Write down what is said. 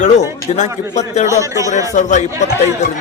ದಿನಾಂಕ 22 ಅಕ್ಟೋಬರ್ 2025ರಂದು.